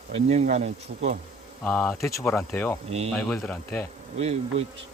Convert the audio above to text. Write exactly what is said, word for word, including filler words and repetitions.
언젠가는 죽어. 아, 대추벌한테요. 예. 말벌들한테. 왜, 뭐.